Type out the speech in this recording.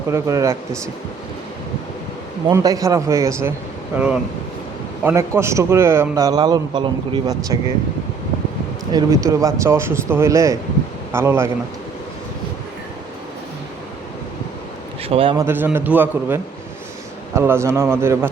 করে করে রাখতেছি। মনটাই খারাপ হয়ে গেছে, কারণ অনেক কষ্ট করে আমরা লালন পালন করি বাচ্চাকে, এর ভিতরে বাচ্চা অসুস্থ হইলে ভালো লাগে না। সবাই আমাদের জন্য দোয়া করবেন, আল্লাহ যেন আমাদের।